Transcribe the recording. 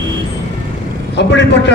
அப்படிப்பட்ட